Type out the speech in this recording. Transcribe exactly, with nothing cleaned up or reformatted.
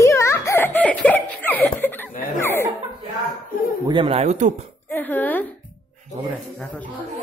Budem na YouTube? Aha. Dobre, natočím.